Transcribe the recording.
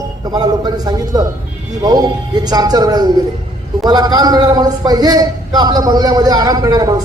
तर मला लोकांनी सांगितलं की भाऊ, हे चार चार वेळा येऊन गेले. तुम्हाला काम करणारा माणूस पाहिजे का आपल्या बंगल्यामध्ये आराम करणारा माणूस?